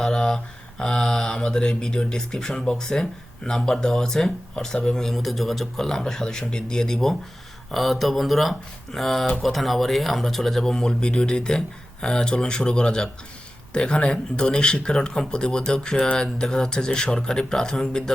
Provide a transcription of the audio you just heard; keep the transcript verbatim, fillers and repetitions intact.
তারা আমাদের এই ভিডিও ডিসক্রিপশন বক্সে নাম্বার দেওয়া আছে, হোয়াটসঅ্যাপ এবং ইমোতে যোগাযোগ করলে আমরা সাজেশনটি দিয়ে দিব। তো বন্ধুরা, কথা না বাড়িয়ে আমরা চলে যাব মূল ভিডিওটিতে। চলুন শুরু করা যাক। তো এখানে দৈনিক শিক্ষা ডট কম প্রতিবেদক দেখা যাচ্ছে যে সরকারি প্রাথমিক বিদ্যালয়।